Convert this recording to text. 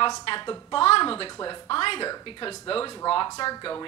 At the bottom of the cliff either, because those rocks are going